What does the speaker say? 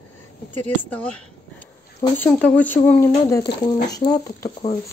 Интересного. В общем, того, чего мне надо, я так и не нашла. Тут такое.